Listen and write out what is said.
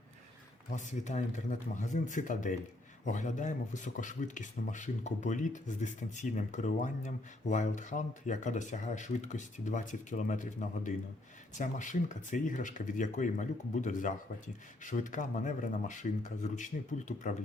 Вас вітає інтернет-магазин «Цитадель». Оглядаємо високошвидкісну машинку «Болід» з дистанційним керуванням Wild Hunt, яка досягає швидкості 20 км на годину. Ця машинка – це іграшка, від якої малюк буде в захваті. Швидка маневрена машинка, зручний пульт управління.